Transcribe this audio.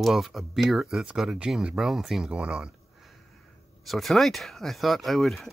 Love a beer that's got a James Brown theme going on. So tonight I thought I would